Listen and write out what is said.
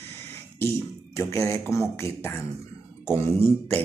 Y yo quedé como que tan con un interés.